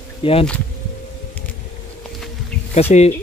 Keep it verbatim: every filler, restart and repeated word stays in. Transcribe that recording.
Yan. Kasi.